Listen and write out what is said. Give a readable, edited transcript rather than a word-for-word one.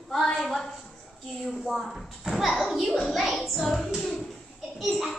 Why, what do you want? Well, you were late, so it is.